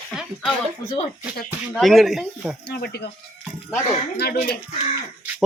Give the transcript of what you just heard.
ഇങ്ങനെ. വെട്ടിക്കോ. നടുവില്.